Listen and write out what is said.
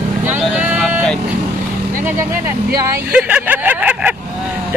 Jangan. Jangan-jangan nak diet ya.